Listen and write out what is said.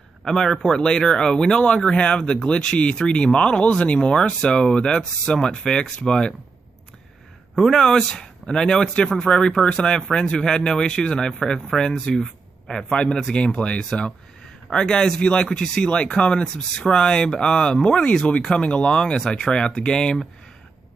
I might report later. We no longer have the glitchy 3D models anymore, so that's somewhat fixed, but who knows? And I know it's different for every person. I have friends who've had no issues, and I have friends who've had 5 minutes of gameplay, so. Alright guys, if you like what you see, like, comment, and subscribe. More of these will be coming along as I try out the game.